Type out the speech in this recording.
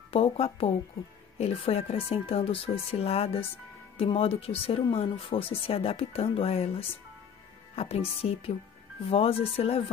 Pouco a pouco, ele foi acrescentando suas ciladas, de modo que o ser humano fosse se adaptando a elas. A princípio, vozes se levantam.